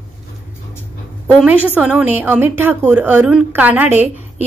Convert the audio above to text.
Umesh Sonawane, Amit Thakur, Arun Kanade.